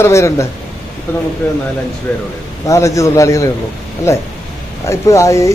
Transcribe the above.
എത്ര പേരുണ്ട്? ഇപ്പം നമുക്ക് 4-5 പേരോളം. 4-5 തൊഴിലാളികളേ ഉള്ളൂ അല്ലേ? ഇപ്പോൾ.